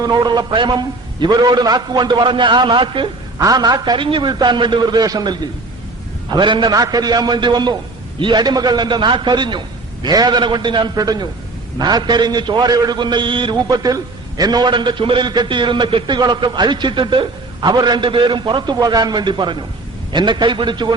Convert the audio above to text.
ോടുള്ള പ്രേമം ഇവരോട് നാക്കുകൊണ്ട് പറഞ്ഞ ആ നാക്കരിഞ്ഞു വീഴ്ത്താൻ വേണ്ടി നിർദ്ദേശം നൽകി. അവരെന്നെ നാക്കരിയാൻ വേണ്ടി വന്നു. ഈ അടിമകൾ എന്റെ നാക്കരിഞ്ഞു. വേദന കൊണ്ട് ഞാൻ പിടഞ്ഞു. നാക്കരിഞ്ഞ് ചോരയൊഴുകുന്ന ഈ രൂപത്തിൽ എന്നോടെന്റെ ചുമരിൽ കെട്ടിയിരുന്ന കെട്ടുകളൊക്കെ അഴിച്ചിട്ടിട്ട് അവർ രണ്ടുപേരും പുറത്തു പോകാൻ വേണ്ടി പറഞ്ഞു. എന്നെ കൈപിടിച്ചുകൊണ്ട്.